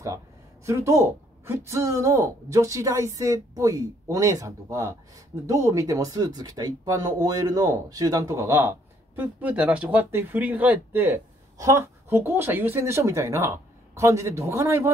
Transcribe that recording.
か。すると、普通の女子大生っぽいお姉さんとか、どう見てもスーツ着た一般の OL の集団とかが、プップって鳴らしてこうやって振り返って、は、歩行者優先でしょみたいな感じでどかない場合。